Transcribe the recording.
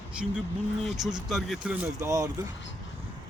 Şimdi bunu çocuklar getiremezdi, ağırdı.